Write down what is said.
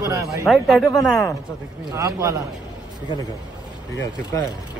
भाई टैटू बनाया आप वाला, ठीक है, ठीक है, चिपका है।